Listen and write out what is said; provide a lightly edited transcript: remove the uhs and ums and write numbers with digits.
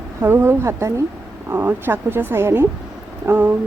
हळूहळू हाताने चाकूच्या साहाय्याने.